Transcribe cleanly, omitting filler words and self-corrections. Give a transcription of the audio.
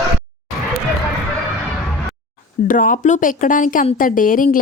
Drop loop ఎక్కడానికి అంత daring.